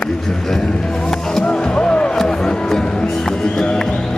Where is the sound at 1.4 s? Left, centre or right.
Left.